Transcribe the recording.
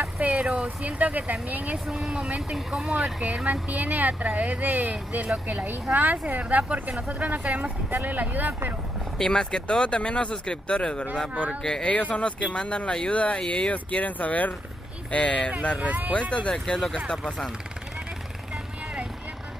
Pero siento que también es un momento incómodo el que él mantiene a través de lo que la hija hace, ¿verdad? Porque nosotros no queremos quitarle la ayuda, pero... Y más que todo también los suscriptores, ¿verdad? Ajá, porque ellos son los que mandan la ayuda y ellos quieren saber las respuestas de qué es lo que está pasando. Él la necesita, muy agradecida, entonces.